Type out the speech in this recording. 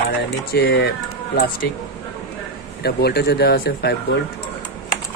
আর নিচে প্লাস্টিক, এটা ভোল্টেজও দেওয়া আছে 5 ভোল্ট।